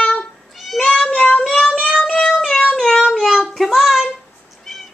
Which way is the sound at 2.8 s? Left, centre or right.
Centre.